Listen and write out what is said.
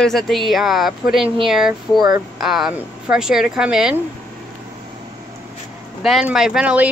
That they put in here for fresh air to come in. Then my ventilation.